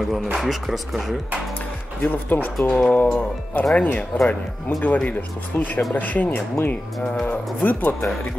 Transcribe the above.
Главная фишка, расскажи. Дело в том, что ранее мы говорили, что в случае обращения мы выплата.